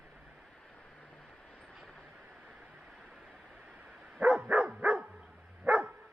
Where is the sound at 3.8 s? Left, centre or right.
Centre.